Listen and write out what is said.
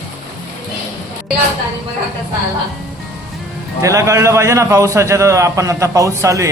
केला होता आणि बघा कसा आला. त्याला कळलं पाहिजे ना पावसाच्या, तर आपण आता पाऊस चालू आहे.